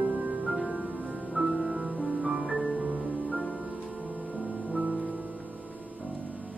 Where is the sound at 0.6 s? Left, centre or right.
Right.